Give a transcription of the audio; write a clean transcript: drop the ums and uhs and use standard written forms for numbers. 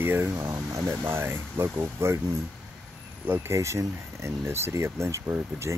I'm at my local voting location in the city of Lynchburg, Virginia.